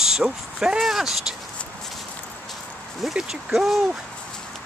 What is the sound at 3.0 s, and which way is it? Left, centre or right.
Speech, centre.